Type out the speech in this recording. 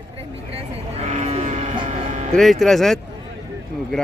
3.300. 3.300.